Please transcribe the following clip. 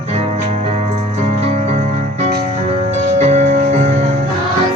(no speech)